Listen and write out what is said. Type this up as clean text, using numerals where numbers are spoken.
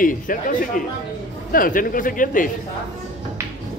Se ele conseguir. Não, se ele não conseguir, ele deixa.